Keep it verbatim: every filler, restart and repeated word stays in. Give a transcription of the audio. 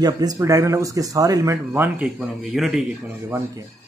या principal diagonal है, उसके सारे एलिमेंट वन के इक्वल होंगे, यूनिटी के इक्वल होंगे, वन के।